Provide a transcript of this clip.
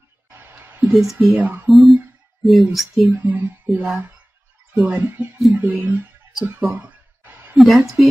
Dis be our home wey we stay home, we laugh for rain to fall. Dat be.